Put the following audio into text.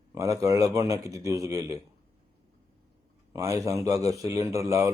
मला कळलं पण नाही किती दिवस गेले. आई सांगतो, अगं सिलेंडर लावला.